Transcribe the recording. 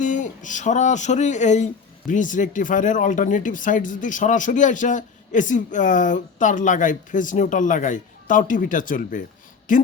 সরাসরি এই bridge রেকটিফায়ারের alternative side যদি সরাসরি এসে এসি তার লাগাই, ফেজ নিউট্রাল লাগাই, তাও টিভিটা চলবে।